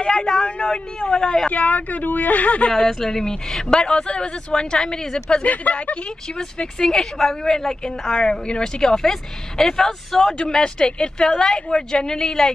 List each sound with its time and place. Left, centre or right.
0.0 s a woman's voice: left
1.5 s speech: left
2.9 s a woman's voice: centre
5.4 s speech: left
6.3 s a woman's voice: left
8.8 s speech: centre
10.5 s a woman's voice: left